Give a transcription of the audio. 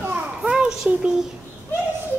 Hi, sheepy.